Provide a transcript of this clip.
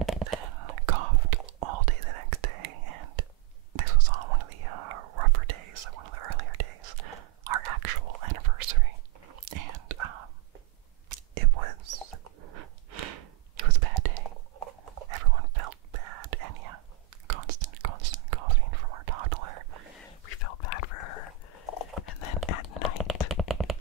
Then coughed all day the next day, and this was on one of the rougher days, like one of the earlier days, our actual anniversary, and it was a bad day. Everyone felt bad, and yeah, constant, constant coughing from our toddler. We felt bad for her. And then at night,